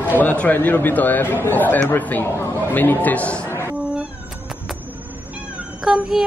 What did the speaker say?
I want to try a little bit of everything. Many tastes. Come here.